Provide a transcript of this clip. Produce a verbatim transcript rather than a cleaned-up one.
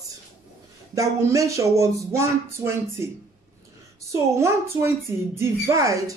That we mentioned was one twenty. So one twenty divide.